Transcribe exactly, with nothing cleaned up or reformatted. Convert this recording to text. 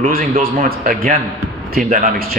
Losing those moments, again, team dynamics change.